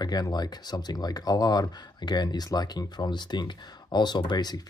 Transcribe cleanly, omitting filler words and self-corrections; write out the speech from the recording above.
Again, like something like alarm, again, is lacking from the Sting. Also basic.